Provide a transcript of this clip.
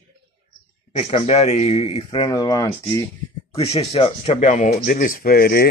Per cambiare il freno davanti, qui abbiamo delle sfere.